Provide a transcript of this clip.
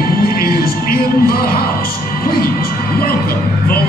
Is in the house. Please welcome the